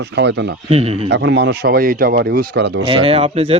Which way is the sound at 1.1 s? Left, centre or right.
Right.